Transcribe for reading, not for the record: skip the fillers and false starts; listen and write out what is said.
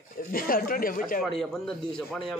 બે અઠવાડિયે. અઠવાડિયે 15 દિવસે પાણી આવે.